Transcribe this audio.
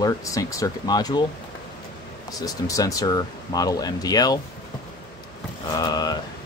Alert sync circuit module, system sensor model MDL.